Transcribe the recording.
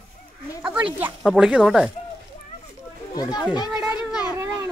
ആ പൊളിക്ക് നോട്ടെ, പൊളിക്ക്. ഇവിടെ ഒരു വര.